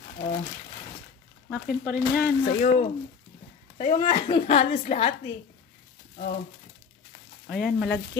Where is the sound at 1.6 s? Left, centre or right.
Left.